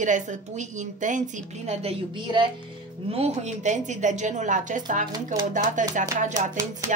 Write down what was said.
Să pui intenții pline de iubire, nu intenții de genul acesta, încă o dată îți atrage atenția.